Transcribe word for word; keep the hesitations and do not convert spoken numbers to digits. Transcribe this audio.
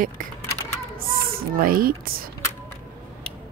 Slate.